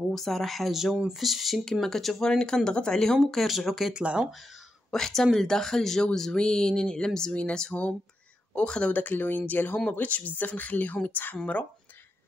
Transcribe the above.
وصراحة جاو مفشفشين كما كتشوفوا، راني كنضغط عليهم وكيرجعوا كيطلعوا، وحتى من الداخل جاو زوينين على مزويناتهم وخداو داك اللوين ديالهم. ما بغيتش بزاف نخليهم يتحمروا.